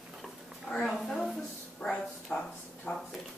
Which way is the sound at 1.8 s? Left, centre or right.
Left.